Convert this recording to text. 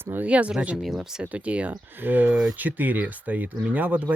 Я зрозуміла все. Тоді я. 4 стоит у меня во дворе.